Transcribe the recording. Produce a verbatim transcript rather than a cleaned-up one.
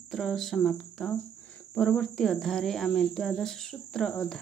ସୂତ୍ର ସମାପ୍ତ। ପରବର୍ତ୍ତୀ ଅଧ୍ୟାୟରେ ଆମେ ଦ୍ୱାଦଶ ସୂତ୍ର ଅଧ୍ୟାୟ।